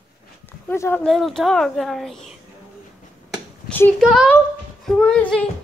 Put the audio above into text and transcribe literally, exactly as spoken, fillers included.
Where's that little dog? Are you? Chico? Where is he?